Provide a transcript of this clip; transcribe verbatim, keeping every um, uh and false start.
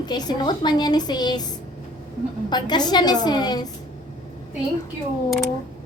Kay sinuot man niya ni sis. Pagkasya ni sis. Thank you.